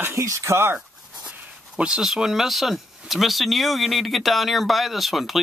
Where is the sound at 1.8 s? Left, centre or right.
Centre.